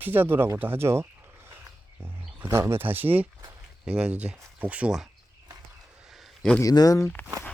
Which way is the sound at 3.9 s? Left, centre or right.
Centre.